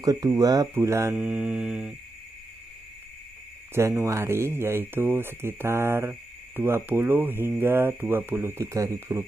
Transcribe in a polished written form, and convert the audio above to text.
Kedua bulan Januari yaitu sekitar 20 hingga Rp23.000.